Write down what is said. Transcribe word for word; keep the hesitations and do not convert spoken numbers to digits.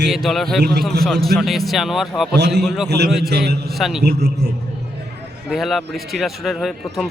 দলের হয়ে প্রথম শট, শটে এসছে আনোয়ার, অপরদিকে গোলরক্ষক রয়েছে সানি। গোলরক্ষক। বেহালা বৃষ্টির আসরের হয়ে প্রথম।